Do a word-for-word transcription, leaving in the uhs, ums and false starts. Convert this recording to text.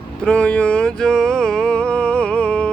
প্রয়োজন।